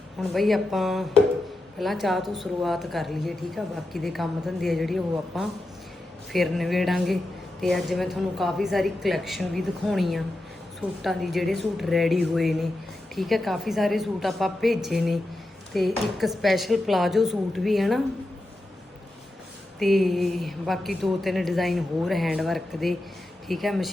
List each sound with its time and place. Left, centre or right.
0.2 s a woman's voice: centre
19.8 s a woman's voice: centre